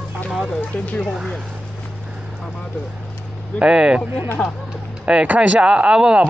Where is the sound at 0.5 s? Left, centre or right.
Left.